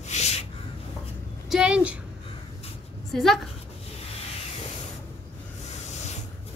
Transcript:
Change. Sizak.